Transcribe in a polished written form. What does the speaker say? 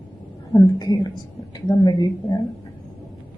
అందుకే ఈరోజు కింద మిగిలిపోయాను.